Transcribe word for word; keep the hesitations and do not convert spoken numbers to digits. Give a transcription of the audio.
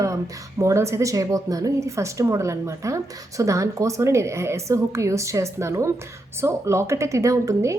Models అయితే చేయబోతున్నాను. ఇది ఫస్ట్ మోడల్ అనమాట. సో దానికోసమని నేను yes hook use చేస్తున్నాను. సో లాకెట్ అయితే ఇదే ఉంటుంది.